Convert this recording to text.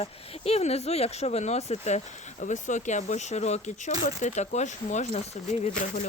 І внизу, якщо ви носите високі або широкі чоботи, також можна собі відрегулювати.